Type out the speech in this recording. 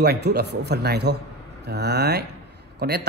Ảnh chút ở phần này thôi. Đấy. Con S8.